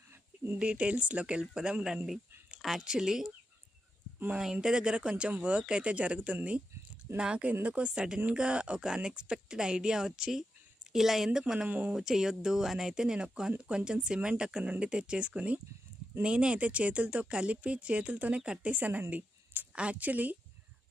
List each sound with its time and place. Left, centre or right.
0.6 s speech: centre
4.6 s speech: centre
11.7 s speech: right
11.9 s a woman's voice: centre; by 20.3 s right